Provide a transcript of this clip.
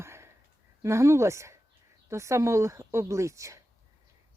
Нагнулась до самого обличчя.